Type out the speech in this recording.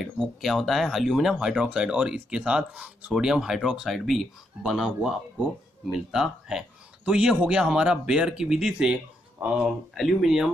वो क्या होता है, एल्यूमिनियम हाइड्रोक्साइड, और इसके साथ सोडियम हाइड्रोक्साइड भी बना हुआ आपको मिलता है। तो ये हो गया हमारा बेयर की विधि से एल्यूमिनियम।